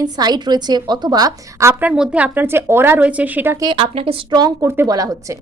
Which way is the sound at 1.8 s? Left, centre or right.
Centre.